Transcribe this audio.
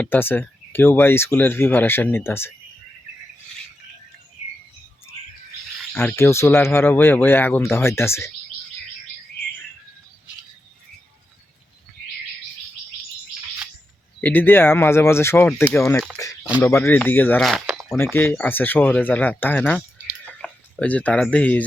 করতেছে, কেউ বা স্কুলের প্রিপারেশন নিতেছে, আর কেউ সোলার ভাড়া বয়ে বয়ে আগুন হইতাছে। এটি দিয়া মাঝে মাঝে শহর থেকে অনেক আমরা বাড়ির এদিকে যারা অনেকেই আছে শহরে যারা তাই না, ওই যে তারা দেখি।